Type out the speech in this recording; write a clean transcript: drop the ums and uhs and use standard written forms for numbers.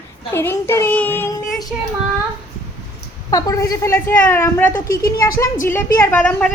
টিরিং টিরিং এসে মা পাঁপড় ভেজে ফেলেছে। আর আমরা তো কি কি নিয়ে আসলাম, জিলেপি আর বাদাম ভাজা।